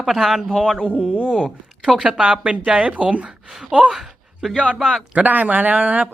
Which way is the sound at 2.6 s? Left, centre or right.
Right.